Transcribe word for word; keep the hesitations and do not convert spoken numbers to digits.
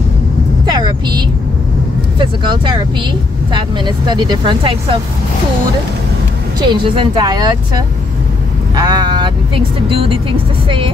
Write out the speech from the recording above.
Therapy, physical therapy, to administer the different types of food, changes in diet, uh, the things to do, the things to say.